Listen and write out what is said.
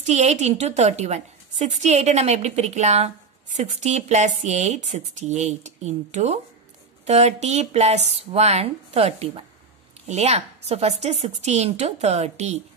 68 into 31. 68 நம்ம எப்படி பிரிக்கலாம்? 60 plus 8, 68 into 30 plus 1, 31 இல்லையா? So first 60 into 30.